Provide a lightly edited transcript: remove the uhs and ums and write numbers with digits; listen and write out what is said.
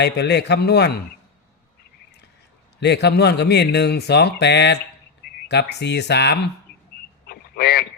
เป็นเลขคำนวณ เลขคำนวณก็มี128กับ43 แม่น